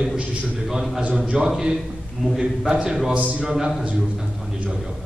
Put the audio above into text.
کشته شدگان از آنجا که محبت راستی را نپذیرفتند تا نجات یابند.